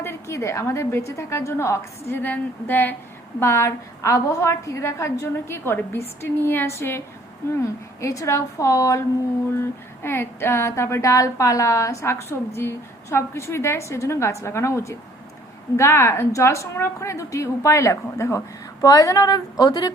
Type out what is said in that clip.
কি দেয়? আমাদের বেঁচে থাকার জন্য অক্সিজেন দেয়, বা আবহাওয়া ঠিক রাখার জন্য কি করে? বৃষ্টি নিয়ে আসে। এছাড়াও ফল মূল, হ্যাঁ, তারপরে ডালপালা, শাকসবজি সব কিছুই দেয়। সেজন্য গাছ লাগানো উচিত। জল সংরক্ষণের দুটি উপায় লেখো। দেখো, প্রয়োজন অতিরিক্ত।